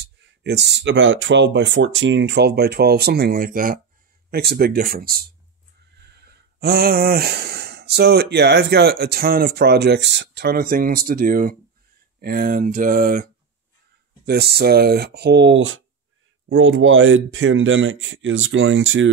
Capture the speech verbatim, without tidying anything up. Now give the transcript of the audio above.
It's about twelve by fourteen, twelve by twelve, something like that. Makes a big difference. Uh, so yeah, I've got a ton of projects, ton of things to do, and, uh, this, uh, whole worldwide pandemic is going to